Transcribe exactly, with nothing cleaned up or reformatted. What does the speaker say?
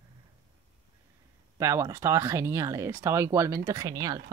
Pero bueno, estaba genial, ¿eh? Estaba igualmente genial.